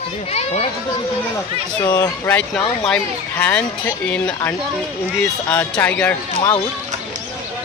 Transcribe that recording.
So right now my hand in this tiger mouth.